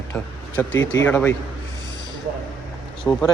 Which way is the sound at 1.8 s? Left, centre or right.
Left.